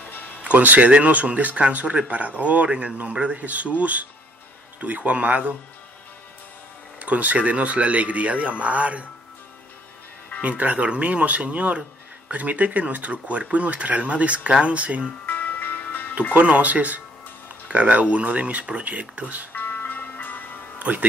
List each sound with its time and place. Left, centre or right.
0.4 s speech: right
7.0 s speech: right
10.4 s speech: right
15.2 s music: left
16.3 s speech: right
19.5 s music: left
20.9 s speech: right